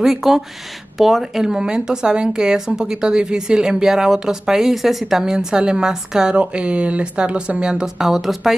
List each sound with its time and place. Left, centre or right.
0.0 s speech: centre